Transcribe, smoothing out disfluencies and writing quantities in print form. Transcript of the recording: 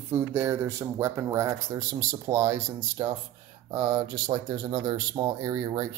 Food there. There's some weapon racks. There's some supplies and stuff. Just like there's another small area right